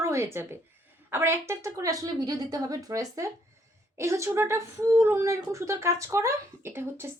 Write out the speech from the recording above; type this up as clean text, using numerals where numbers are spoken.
হয়ে যাবে। আবার একটা একটা করে আসলে ভিডিও দিতে হবে ড্রেসের। এই হচ্ছে ওনাটা, ফুল ওনা এরকম সুতার কাজ করা। এটা হচ্ছে।